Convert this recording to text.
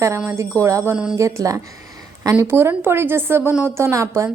आकारामध्ये गोळा बनवून घेतला आणि पुरणपोळी जसं बनवतो ना आपण.